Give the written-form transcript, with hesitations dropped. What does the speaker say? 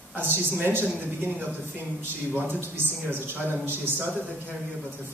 As she's mentioned in the beginning of the film, she wanted to be singer as a child. I mean, she started her career, but her